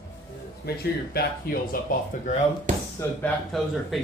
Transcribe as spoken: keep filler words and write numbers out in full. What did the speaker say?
Make sure your back heel's up off the ground. Those back toes are facing.